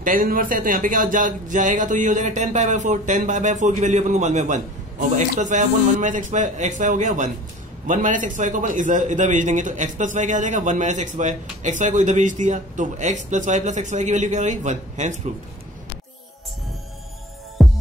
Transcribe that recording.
Tan inverse है तो यहाँ पे क्या जाएगा, तो ये हो जाएगा tan pi by 4, tan pi by 4 की वैल्यू अपन को मालूम है 1, और x plus y upon 1 minus x y हो गया 1, 1 minus x Y को अपन इधर भेज देंगे तो x plus Y क्या आ जाएगा 1 minus x y, x y को इधर भेज दिया तो x plus y plus x y की वैल्यू क्या हो गई 1, हेंस प्रूव्ड।